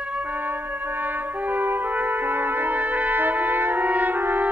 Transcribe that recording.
(no speech)